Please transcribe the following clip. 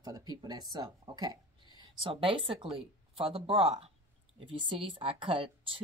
For the people that sew. Okay. So basically, for the bra, if you see these, I cut